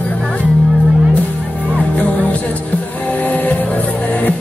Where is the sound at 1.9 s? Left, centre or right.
Left.